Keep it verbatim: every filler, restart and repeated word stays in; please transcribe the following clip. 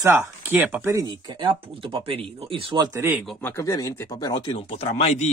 Sa chi è Paperinik è appunto Paperino, il suo alter ego, ma che ovviamente Paperotti non potrà mai dire.